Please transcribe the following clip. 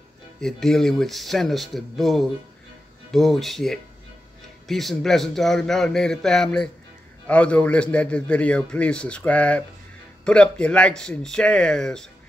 It's dealing with sinister bullshit. Peace and blessings to all the melanated family. Although listening to this video, please subscribe. Put up your likes and shares.